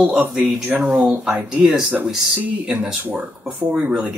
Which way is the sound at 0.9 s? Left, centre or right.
Right.